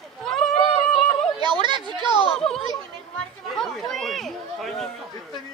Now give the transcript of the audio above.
いや、俺たち今日運に恵まれてます。かっこいい。